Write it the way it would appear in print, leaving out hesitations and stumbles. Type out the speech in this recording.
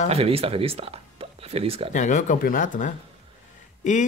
Tá feliz, tá feliz, tá feliz, cara. Ganhou o campeonato, né? E